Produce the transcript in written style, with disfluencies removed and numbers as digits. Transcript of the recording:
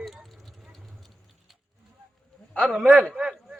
આ રમેલ.